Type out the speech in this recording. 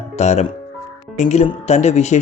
താരം. എങ്കിലും തന്റെ വിശേഷ.